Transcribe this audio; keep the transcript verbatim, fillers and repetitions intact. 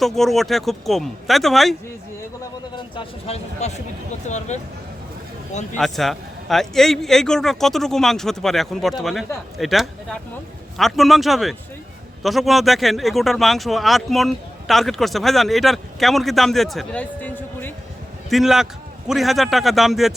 তো গরু ওঠে খুব কম, তাই তো ভাই? জি জি, এগুলা মনে করেন চারশো সাড়ে চারশো পাঁচশো বিক্রি করতে পারবে ওয়ান পিস। আচ্ছা, আহ, এই এই গরুটার কতটুকু মাংস হতে পারে এখন বর্তমানে? এটা? এটা আট মণ। আট মণ মাংস হবে। দর্শক বন্ধু দেখেন, এই গরুটার মাংস আট মণ টার্গেট করছে। ভাইজান, এটার কেমন কি দাম দিয়েছেন? প্রাইস তিনশো কুড়ি। তিন লাখ কুড়ি হাজার টাকা দাম দিয়েছে।